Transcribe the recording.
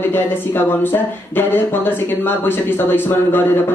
ड्याडीलाई सिकाएको अनुसार ड्याडीले 15 सेकेन्डमा 62 शब्द स्मरण गरेर।